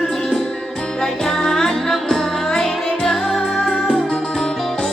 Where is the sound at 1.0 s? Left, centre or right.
Centre.